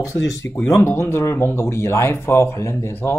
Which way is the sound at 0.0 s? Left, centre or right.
Left.